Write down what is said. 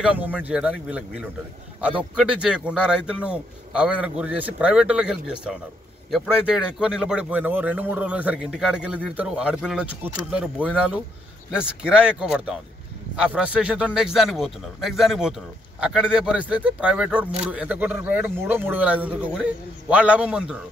Movement చేయడానికి వీళ్ళకి వీలుంటుంది. అదొక్కటి చేయకుండా రైతులను ఆవేదనకు గురి చేసి ప్రైవేట్ వాళ్ళకి హెల్ప్ చేస్తూ ఉన్నారు. ఎప్పుడైతే ఈడ ఎక్కువ నిలబడిపోయినావో 2-3 రోజుల సరికి ఇంటికాడికి వెళ్ళి తిడతారు, ఆడపిల్లలు వచ్చి కూర్చుంటున్నారు, భోజనాలు ప్లస్ కిరాయి ఎక్కువ పడతా ఉంది. ఆ ఫ్రస్ట్రేషన్తో నెక్స్ట్ దానికి పోతున్నారు, నెక్స్ట్ దానికి పోతున్నారు. అక్కడిదే పరిస్థితి అయితే ప్రైవేట్ వాడు 3 ఎంత కొంటున్నారు, ప్రైవేట్ 3,000 3,500 కొని వాళ్ళు లాభం పొందుతున్నారు.